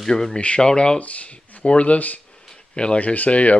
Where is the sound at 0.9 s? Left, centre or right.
Left.